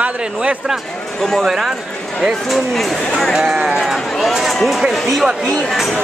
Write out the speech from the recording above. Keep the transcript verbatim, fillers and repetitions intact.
Madre Nuestra, como verán, es un, eh, un gentío aquí.